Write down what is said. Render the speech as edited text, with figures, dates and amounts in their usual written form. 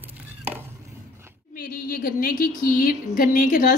मेरी ये गन्ने की खीर गन्ने के रस।